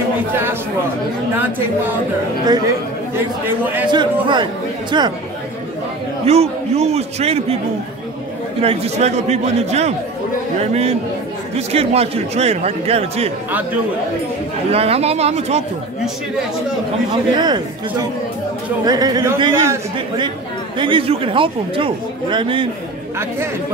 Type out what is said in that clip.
Joshua, Deontay Wilder. They want ask right, Tim. You was training people, you know, just regular people in the gym. You know what I mean? This kid wants you to train him. I can guarantee it. I'll do it. You know, I'm gonna talk to him. You see that stuff? Yeah. And the thing is, you can help him too. You know what I mean? I can.